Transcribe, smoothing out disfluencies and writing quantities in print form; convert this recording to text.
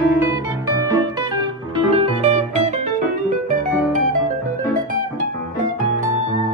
(no speech)